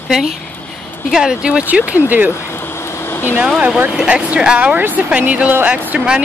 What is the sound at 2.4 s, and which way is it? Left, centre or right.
Vehicle, left.